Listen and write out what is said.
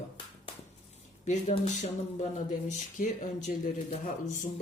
Bir danışanım bana demiş ki önceleri daha uzun.